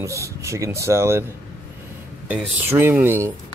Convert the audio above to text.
Chicken salad. Extremely